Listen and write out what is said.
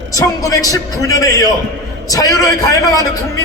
1919년에 이어 자유를 갈망하는 국민.